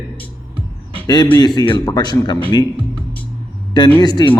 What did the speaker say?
ABCL production company, tennis team.